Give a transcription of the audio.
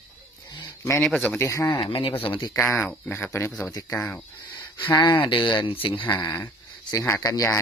แม่นี้ผสมวันที่5แม่นี้ผสมวันที่9นะครับตัวนี้ผสมวันที่9 5เดือนสิงหา สิงหากันยา